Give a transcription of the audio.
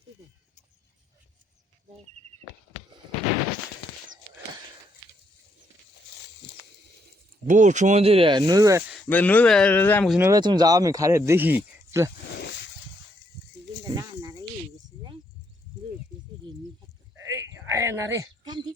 বহুত সময় ধরে নইবে নইবে আমি নইবে, তুমি যাও, আমি খালি দেখি। না রে।